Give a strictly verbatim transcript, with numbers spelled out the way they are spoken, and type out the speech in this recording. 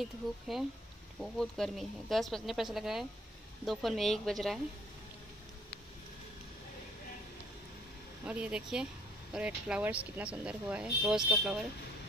धूप है, बहुत गर्मी है। दस बजने पर ऐसा लग रहा है दोपहर में एक बज रहा है। और ये देखिए रेड फ्लावर्स कितना सुंदर हुआ है, रोज़ का फ्लावर।